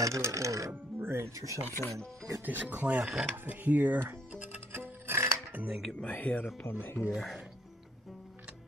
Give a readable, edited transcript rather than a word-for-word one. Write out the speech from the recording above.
Or a wrench or something and get this clamp off of here, and then get my head up on here.